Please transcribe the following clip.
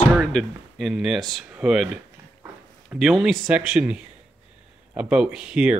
Inserted in this hood, the only section about here.